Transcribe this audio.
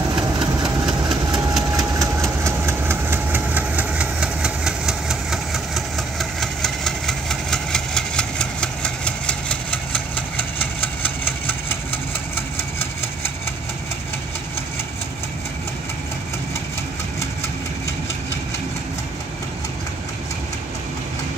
(no speech)